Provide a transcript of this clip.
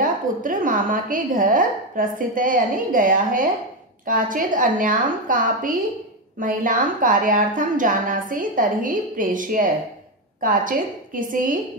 पुत्र मामा के घर प्रस्थित है यानी गया है। काचिद अन्याम कापि महिलां कार्यार्थम जानासि तर्हि प्रेष्य। काचित किसी,